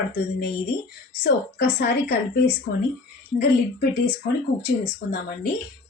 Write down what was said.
పడుతుంది నెయ్యిది. సో ఒక్కసారి కలిపేసుకొని ఇంకా లిడ్ పెట్టేసుకొని కుక్ చేసుకుందామండి.